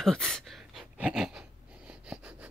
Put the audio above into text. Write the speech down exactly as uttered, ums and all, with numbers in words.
Boots.